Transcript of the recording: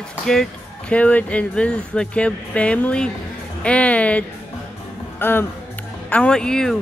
Skirt, Karen, and Vince LaKemp family, and I want you